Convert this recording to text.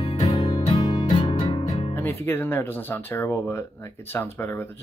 I mean, if you get in there, it doesn't sound terrible, but like it sounds better with it.